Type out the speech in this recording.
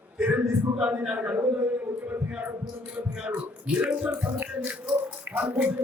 చర్యలు తీసుకుంటారని దానికి అనుగుణంగా ముఖ్యమంత్రి గారు, ఉప ముఖ్యమంత్రి గారు నిరంతరం సమీక్ష చేస్తూ దానికోసం.